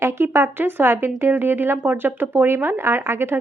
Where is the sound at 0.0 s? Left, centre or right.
Right.